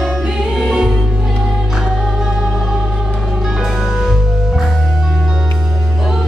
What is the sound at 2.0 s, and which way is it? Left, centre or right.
Music, centre.